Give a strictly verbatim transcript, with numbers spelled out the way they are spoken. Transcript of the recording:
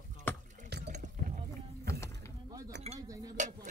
پایدا پایدا اینا برا.